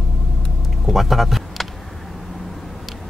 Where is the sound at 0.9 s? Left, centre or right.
Centre.